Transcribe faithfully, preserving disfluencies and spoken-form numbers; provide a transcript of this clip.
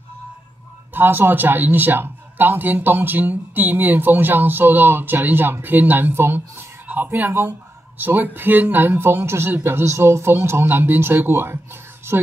它受到甲影响，当天东京地面风向受到甲影响偏南风。好，偏南风，所谓偏南风就是表示说风从南边吹过来，所以。